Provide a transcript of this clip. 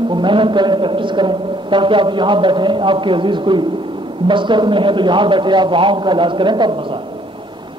वो मेहनत करें, प्रैक्टिस करें, ताकि आप यहाँ बैठें, आपके अजीज़ कोई मस्कत में है तो यहाँ बैठे आप वहाँ उनका इलाज करें, तब मज़ा है।